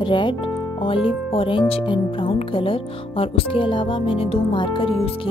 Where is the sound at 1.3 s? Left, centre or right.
Left.